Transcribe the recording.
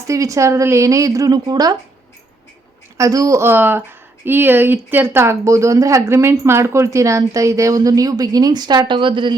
ಆಸ್ತಿ ವಿಚಾರದಲ್ಲಿ ಏನೇ ಇದ್ರೂ ಕೂಡ ಅದು ಈ ಇತ್ಯರ್ಥ ಆಗ್ಬೋದು. ಅಂದರೆ ಅಗ್ರಿಮೆಂಟ್ ಮಾಡ್ಕೊಳ್ತೀರಾ ಅಂತ ಇದೆ. ಒಂದು new beginning start ಆಗೋದ್ರಲ್ಲಿ.